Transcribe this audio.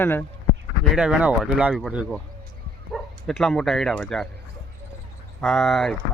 ને એડા વેણા હોય તો લાવવી પડશે. કહો, એટલા મોટા એડા વધ્યા છે ભાઈ.